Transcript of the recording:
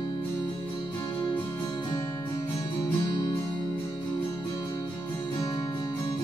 (no speech)